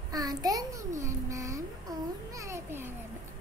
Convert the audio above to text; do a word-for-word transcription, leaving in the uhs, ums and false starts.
आदरणीय मैम और मेरे प्यारे।